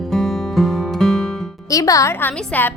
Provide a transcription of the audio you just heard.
এবার আমি স্যাপ।